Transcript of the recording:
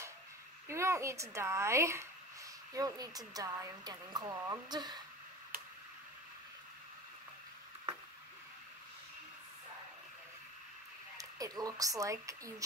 You don't need to die. You don't need to die of getting clogged. It looks like you